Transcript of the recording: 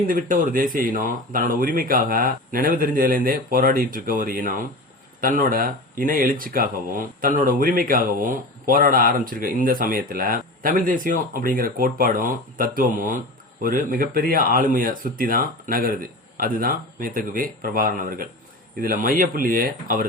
விட்ட ஒரு தேசிய இனம், தன்னோட உரிமைக்காக நினைவு தெரிஞ்சதுலேருந்தே போராடிட்டு இருக்க ஒரு இனம், தன்னோட இன எழுச்சிக்காகவும் தன்னோட உரிமைக்காகவும் போராட ஆரம்பிச்சிருக்க இந்த சமயத்துல தமிழ் தேசியம் அப்படிங்கிற கோட்பாடும் தத்துவமும் ஒரு மிகப்பெரிய ஆளுமையை சுத்தி தான் நகருது. அதுதான் மேதகு வே பிரபாகரன் அவர்கள். இதுல மையப்புள்ளியே அவர்.